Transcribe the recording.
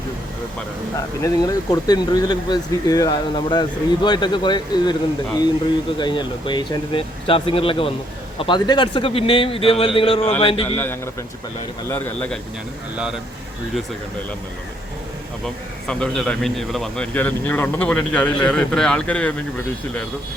അത് പറയാം. പിന്നെ നിങ്ങൾ കൊടുത്ത ഇന്റർവ്യൂസിലൊക്കെ ഇപ്പൊ നമ്മുടെ ശ്രീതുമായിട്ടൊക്കെ കുറെ ഇത് വരുന്നുണ്ട്. ഈ ഇന്റർവ്യൂ ഒക്കെ കഴിഞ്ഞല്ലോ, ഇപ്പോൾ ഏഷ്യാനെറ്റിന് സ്റ്റാർ സിംഗറിലൊക്കെ വന്നു. അപ്പോൾ അതിന്റെ കട്ട്സൊക്കെ പിന്നെയും ഇതേപോലെ നിങ്ങൾ റൊമാൻറ്റിക്. അല്ല, ഞങ്ങളുടെ ഫ്രണ്ട്ഷിപ്പ് എല്ലാവരും എല്ലാവർക്കും എല്ലാ കാര്യവും ഞാൻ എല്ലാവരുടെയും വീഡിയോസൊക്കെ ഉണ്ട്, എല്ലാം നല്ലത്. അപ്പം സന്തോഷം ചേട്ടാ. I mean ഇവിടെ വന്നത് എനിക്കറിയാം, നിങ്ങളിവിടെ ഉണ്ടെന്ന് പോലും എനിക്കറിയില്ലായിരുന്നു. ഇത്രയും ആൾക്കാർ വരുന്ന എനിക്ക് പ്രതീക്ഷയില്ലായിരുന്നു.